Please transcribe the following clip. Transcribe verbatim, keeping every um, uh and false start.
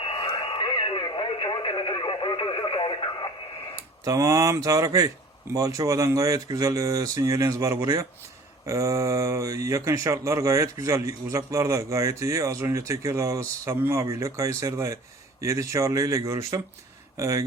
İzmir, Balçova Telemetrik Operatör Tarık. Tamam Tarık Bey. Balçova'dan gayet güzel e, sinyaliniz var buraya. E, yakın şartlar gayet güzel. Uzaklar da gayet iyi. Az önce Tekirdağlı Samimi abiyle, Kayseri'de yedi Charlie ile görüştüm. E,